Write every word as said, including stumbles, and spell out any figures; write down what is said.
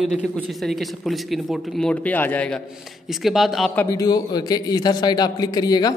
देखिए कुछ इस तरीके से full screen mode पे आ जाएगा। इसके बाद आपका वीडियो के इधर साइड आप क्लिक करिएगा।